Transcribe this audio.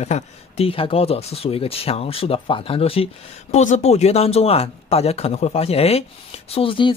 来看，低开高走是属于一个强势的反弹周期。不知不觉当中啊，大家可能会发现，哎，数字经济。